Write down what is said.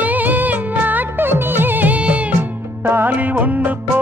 தாலி ஒண்ணு.